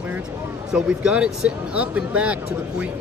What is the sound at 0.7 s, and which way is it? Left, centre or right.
Speech, centre.